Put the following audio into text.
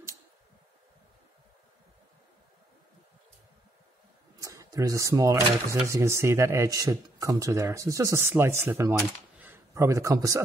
There is a small error because as you can see that edge should come through there. So it's just a slight slip in mine. Probably the compass.